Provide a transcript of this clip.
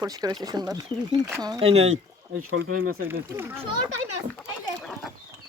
পরিষ্কার হয়েছে, সুন্দর। এই নেই, এই শোলটাই মাছ, এই। শোলটাই মাছ, এই যে।